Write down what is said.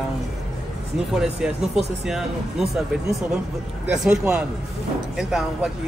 Se não for esse ano, se não fosse esse ano, não sabemos, não soubemos, décimos quando. Então, vou aqui.